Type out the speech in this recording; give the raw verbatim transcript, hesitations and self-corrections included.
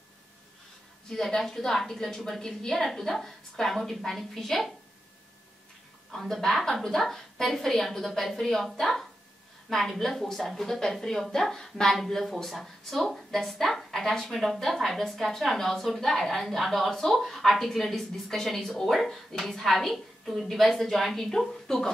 Which is attached to the articular tubercle here and to the squamotympanic fissure on the back, onto the periphery, onto the periphery of the mandibular fossa, to the periphery of the mandibular fossa. So that's the attachment of the fibrous capsule, and also to the and, and also articular disc discussion is over. It is having to divide the joint into two compartments.